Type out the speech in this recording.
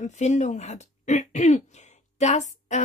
Empfindung hat. Das